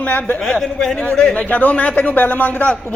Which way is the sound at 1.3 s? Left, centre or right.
Left.